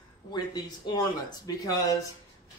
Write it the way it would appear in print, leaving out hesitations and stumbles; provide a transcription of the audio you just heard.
with these ornaments, because